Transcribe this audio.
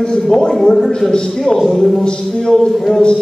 The Boeing workers are skilled, they're the most skilled.